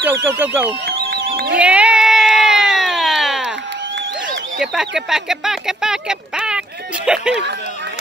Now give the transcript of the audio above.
Go, go, go, go. Yeah! Get back, get back, get back, get back, get back.